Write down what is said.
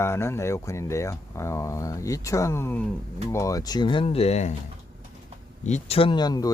에어컨인데요. 2000 뭐 지금 현재 2000년도.